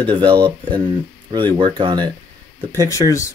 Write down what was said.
Develop and really work on it. The pictures.